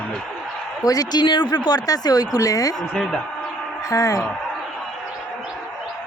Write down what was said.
ওই যে টিনের উপরে পড়তাছে ওই কুলে। হ্যাঁ।